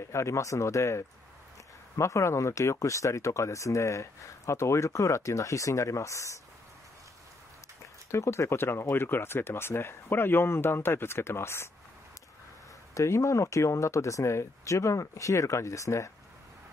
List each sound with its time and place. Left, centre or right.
0.1 s speech: left
8.1 s speech: left
12.9 s speech: left